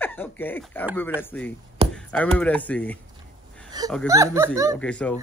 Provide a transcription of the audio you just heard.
Okay, I remember that scene. I remember that scene. Okay, so let me see. Okay, so.